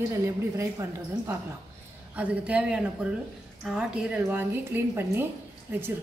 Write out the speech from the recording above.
ஈரல் எப்படி ஃப்ரை பண்ணுறதுன்னு பார்க்கலாம். அதுக்கு தேவையான பொருள், நான் ஆட்டு ஈரல் வாங்கி க்ளீன் பண்ணி வச்சுருக்கேன்.